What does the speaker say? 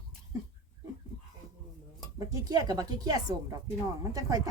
บักกี้เคียกับบักกี้เคียส้มดอกพี่น้อง มันจั่งค่อย